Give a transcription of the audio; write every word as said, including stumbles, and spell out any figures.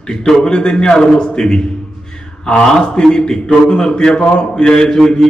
ടിക്ടോക്കിൽ തന്നെയായിരുന്നു സ്ഥിതി. ആ സ്ഥിതി ടിക്ടോക്ക് നിർത്തിയപ്പോൾ വിചാരിച്ചു ഇനി.